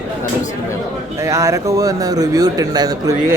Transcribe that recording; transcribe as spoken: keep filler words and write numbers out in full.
നല്ലൊരു സിനിമയാണ്. ആരൊക്കെ വന്ന് റിവ്യൂ ഇട്ടിട്ടുണ്ടായിരുന്നു? പ്രിവ്യൂ.